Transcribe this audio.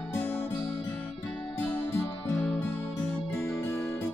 (no speech)